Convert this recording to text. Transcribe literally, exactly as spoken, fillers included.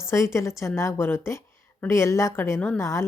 ಸೈಜೆಲ್ಲ ಚೆನ್ನಾಗಿ ಬರುತ್ತೆ. ನೋಡಿ, ಎಲ್ಲ ಕಡೆಯೂ ನಾಲ್ಕು.